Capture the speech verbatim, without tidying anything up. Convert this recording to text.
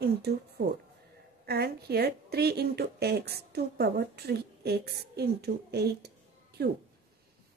Into four, and here three into x, two power three x into eight cube.